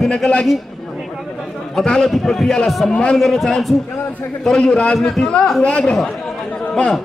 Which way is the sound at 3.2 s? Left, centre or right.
Centre.